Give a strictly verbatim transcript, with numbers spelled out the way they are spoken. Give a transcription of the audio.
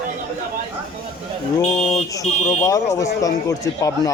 রোজ শুক্রবার অবস্থান করছি পাবনা।